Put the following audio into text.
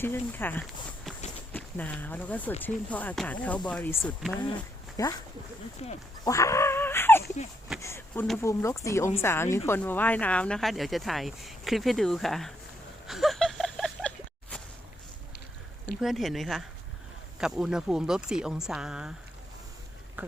ชื่นค่ะ หนาวแล้วก็สดชื่นเพราะอากาศเขาบริสุทธิ์มากยะ ว้าย อุณหภูมิ-4 องศา มีคนมาว่ายน้ำนะคะ เดี๋ยวจะถ่ายคลิปให้ดูค่ะ เพื่อนๆเห็นไหมคะ กับอุณหภูมิ-4 องศา